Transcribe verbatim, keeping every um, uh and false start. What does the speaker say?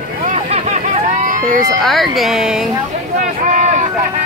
Here's our gang.